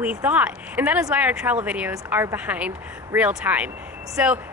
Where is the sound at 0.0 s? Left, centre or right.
Centre.